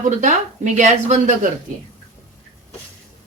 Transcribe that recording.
पुरता मी गॅस बंद करते.